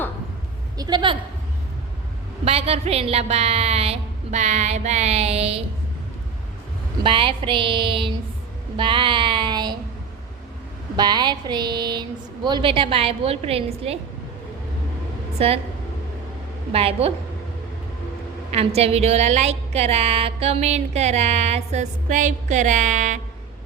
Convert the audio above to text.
इकडे बघ, बाय कर फ्रेंडला. Bye bye bye bye friends, bye bye friends. बोल बेटा, बाय बोल फ्रेंड्सले. सर, बाय बोल. आमच्या व्हिडिओला लाईक करा, कमेंट करा, सबस्क्राईब करा.